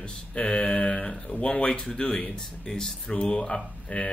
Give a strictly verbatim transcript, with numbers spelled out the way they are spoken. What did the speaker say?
Uh, one way to do it is through a,